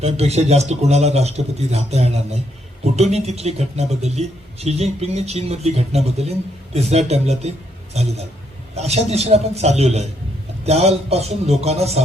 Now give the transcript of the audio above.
त्यापेक्षा जास्त कोणाला राष्ट्रपती राहता येणार नाही. पुटीननी तिथली घटना बदलली, शी जिनपिंगने चीनमधली घटना बदलली आणि तिसऱ्या टर्मला ते झाले झालं. अशा दिशेने आपण चाललेलो आहे. त्यापासून लोकांना.